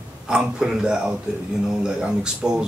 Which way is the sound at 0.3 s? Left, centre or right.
Centre.